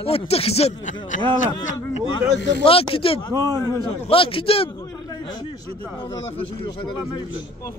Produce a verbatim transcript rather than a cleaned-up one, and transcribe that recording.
وتخزن. اكذب اكذب.